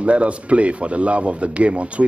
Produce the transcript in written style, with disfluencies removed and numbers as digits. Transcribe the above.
Let us play for the love of the game on Twitter.